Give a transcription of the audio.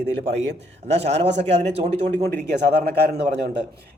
രീതിയിൽ പറയുകയും എന്നാൽ ഷാനവാസൊക്കെ അതിനെ ചൂണ്ടിക്കൊണ്ടിരിക്കുക സാധാരണക്കാരൻ എന്ന് പറഞ്ഞുകൊണ്ട്.